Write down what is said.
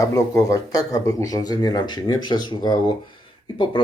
Zablokować, tak aby urządzenie nam się nie przesuwało i po prostu.